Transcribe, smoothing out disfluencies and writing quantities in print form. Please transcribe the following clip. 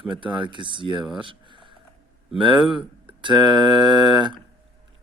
Metten hareketsiz Y var. Mevte.